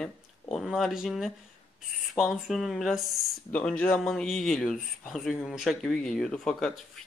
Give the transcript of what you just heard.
Onun haricinde süspansiyonun biraz da önceden bana iyi geliyordu. Süspansiyon yumuşak gibi geliyordu. Fakat